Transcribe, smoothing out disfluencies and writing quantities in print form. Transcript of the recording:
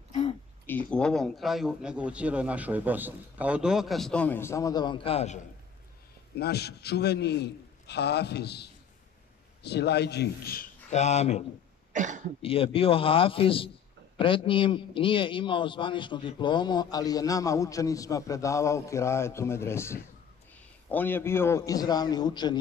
I u ovom kraju, nego u cijeloj našoj Bosni. Kao dokaz tome, samo da vam kažem, naš čuveni hafiz Silajdžić Kamil je bio hafiz, pred njim nije imao zvaničnu diplomu, ali je nama učenicima predavao kirajet u medresi. On je bio izravni učenik.